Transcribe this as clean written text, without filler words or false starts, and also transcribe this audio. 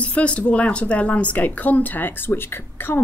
First of all, out of their landscape context, which can't